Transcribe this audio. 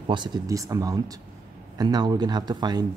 Deposited this amount, and now we're gonna have to find